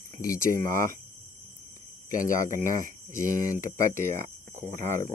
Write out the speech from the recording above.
ဒီချိန်မှာပြန်ကြကနန်းအရင်တပတ်တည်းကခေါ်ထားတယ်။